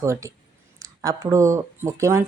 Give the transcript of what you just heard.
అప్పుడు ముఖ్యమంత్రి.